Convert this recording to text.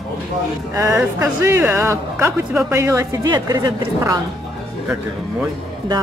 Скажи, как у тебя появилась идея открыть этот ресторан? Как мой? Да.